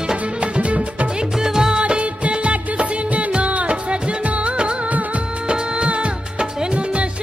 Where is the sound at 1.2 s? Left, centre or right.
Right.